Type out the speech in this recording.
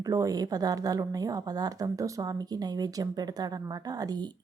ఇంట్లో ఏ పదార్థాలు ఉన్నాయో ఆ పదార్థంతో స్వామికి నైవేద్యం పెడతాడనమాట. అది.